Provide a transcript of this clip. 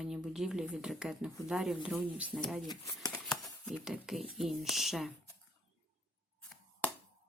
Будівлі від ракетних ударів, дронів, снарядів і таке інше.